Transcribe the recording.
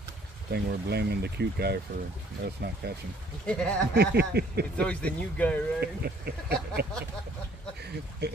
Thing we're blaming the cute guy for us not catching. Yeah, it's always the new guy, right?